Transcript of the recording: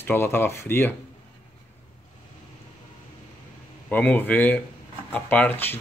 Pistola tava fria. Vamos ver a parte